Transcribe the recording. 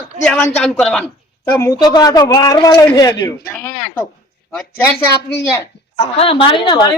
દેવાનું ચાલુ કરવાનું. તો હું તો કહું આ તો વારવા લઈને હેડ્યો. ના, તો હથિયાર છે આપણી યાર. પણ મારી ના મારી.